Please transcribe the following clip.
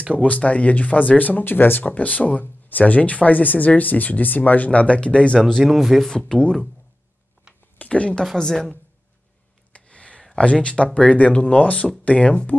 Que eu gostaria de fazer se eu não tivesse com a pessoa. Se a gente faz esse exercício de se imaginar daqui 10 anos e não vê futuro, o que que a gente está fazendo? A gente está perdendo nosso tempo.